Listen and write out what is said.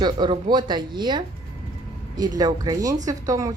Робота є і для українців в тому.